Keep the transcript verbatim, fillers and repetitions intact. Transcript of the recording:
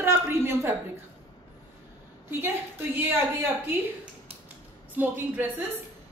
Premium fabric, ठीक है। तो ये आ गई आपकी स्मोकिंग ड्रेसेस।